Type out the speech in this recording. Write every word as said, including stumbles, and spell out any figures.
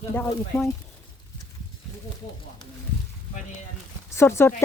เดี๋ยวเอาอีกหน่อย สดสด